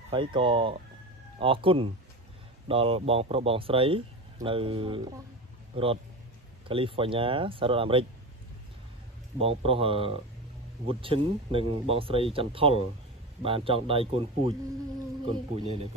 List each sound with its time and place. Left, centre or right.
0.1 s speech: centre
6.7 s speech: centre
9.4 s speech: centre